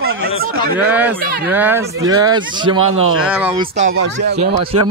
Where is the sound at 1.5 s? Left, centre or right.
Centre.